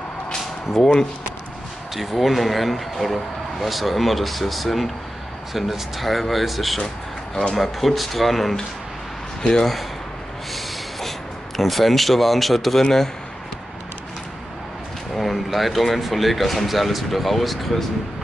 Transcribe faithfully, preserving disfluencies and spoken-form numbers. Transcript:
Wohn-, die Wohnungen oder was auch immer das hier sind, sind jetzt teilweise schon, da war mal Putz dran und hier und Fenster waren schon drinne und Leitungen verlegt, das haben sie alles wieder rausgerissen.